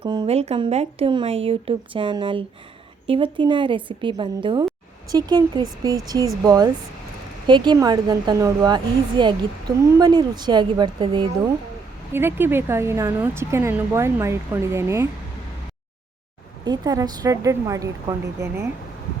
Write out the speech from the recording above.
Welcome back to my YouTube channel. ಇವತ್ತಿನ recipe ಬಂದು chicken crispy cheese balls ಹೇಗೆ ಮಾಡೋದಂತ ನೋಡುವ. ಈಸಿಯಾಗಿ ತುಂಬಾ ರುಚಿಯಾಗಿ ಬರ್ತದೆ ಇದು. ಇದಕ್ಕೆ ಬೇಕಾಗಿ ನಾನು ಚಿಕನನ್ನು ಬಾಯ್ಲ್ ಮಾಡಿಟ್ಕೊಂಡಿದ್ದೇನೆ. ಈ ಥರ ಶ್ರೆಡ್ಡೆಡ್ ಮಾಡಿ ಇಟ್ಕೊಂಡಿದ್ದೇನೆ.